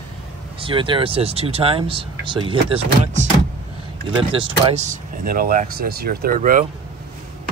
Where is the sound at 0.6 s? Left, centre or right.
Centre.